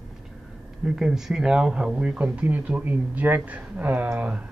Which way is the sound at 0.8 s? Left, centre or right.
Centre.